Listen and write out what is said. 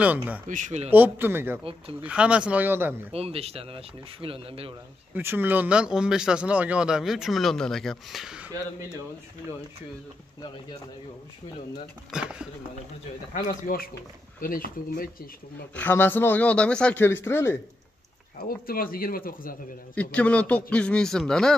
Milliondan. 3 million. Оптом iga. Оптом ga. Hammasini olgan odamga. 15 tani mana shuni 3 milliondan beraveramiz. 3 milliondan 15 tasini olgan odamga 3 milliondan ekan. 3,5 million, 3 million 300 bunaqa gaplar yo'q. 3 milliondan yopishtirib mana bir joyda hammasi yosh qo'y. Birinchi tug'ma, ikkinchi tug'ma qo'y. Hammasini olgan odamga sal kelishtiraylik. Ha, оптом 29dan qilib beramiz. 2 million 900 ming so'mdan, ha?